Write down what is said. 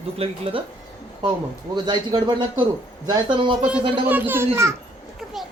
दुखलं गिकलं तर पाहू मग. मग जायची गडबड नका करू. जायचं मग वापस येताना डबल दुसऱ्या दिवशी.